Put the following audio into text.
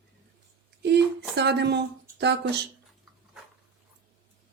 І садимо також.